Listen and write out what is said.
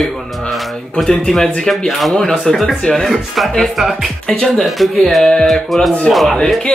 Con i potenti mezzi che abbiamo in nostra dotazione. Stacca, stacca. E ci hanno detto che è colazione, Uguale. Che